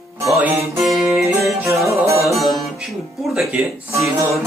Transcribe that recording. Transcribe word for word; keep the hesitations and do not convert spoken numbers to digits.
Haydi canım. Şimdi buradaki si, do,